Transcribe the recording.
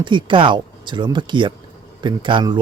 ที่ 9 เฉลิมพระเกียรติ เป็นการร